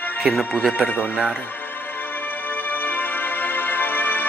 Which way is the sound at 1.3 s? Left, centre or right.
Left.